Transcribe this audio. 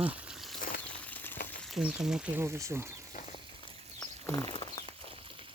Ito yung kamote ko, guys, oh.